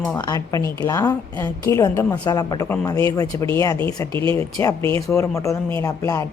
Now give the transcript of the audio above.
Add பண்ணிக்கலாம். கீழே வந்து மசாலா போட்டுக்கோ. நம்ம வேக வச்சபடியே அதே சட்டிலே வச்சு அப்படியே சோறு மட்டும் வந்து மேலாப்பில் ஆட்.